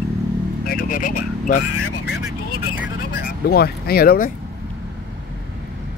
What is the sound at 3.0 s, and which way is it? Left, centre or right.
Vehicle, left.